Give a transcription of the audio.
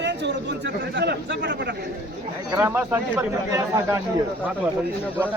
ग्रामस्थांची प्रतिक्रिया सांगा आणि महत्वाचा विषय.